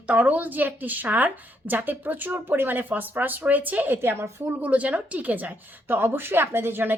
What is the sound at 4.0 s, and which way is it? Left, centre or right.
Speech, right.